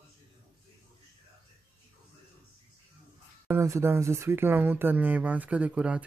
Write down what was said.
Nadam se da vam se svidjela unutarnja i vanjska dekoracija.